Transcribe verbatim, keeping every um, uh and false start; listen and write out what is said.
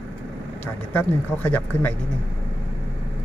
อ่าเดี๋ยวแป๊บนึงเขาขยับขึ้นมาอีกนิดนึง